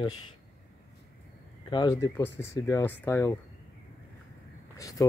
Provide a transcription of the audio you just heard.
Каждый после себя оставил что.